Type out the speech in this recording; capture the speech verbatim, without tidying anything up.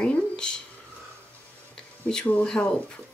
Orange, which will help.